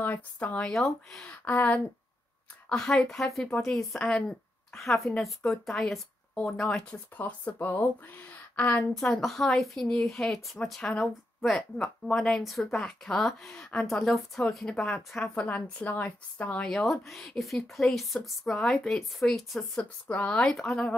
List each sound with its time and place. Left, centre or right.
0.0 s a woman's voice: left
0.7 s speech: centre
1.2 s a woman's voice: left
2.7 s a woman's voice: centre
7.2 s a woman's voice: left
9.2 s speech: centre
14.7 s speech: centre
15.3 s a woman's voice: left
16.6 s speech: centre
19.8 s speech: centre
20.4 s speech: centre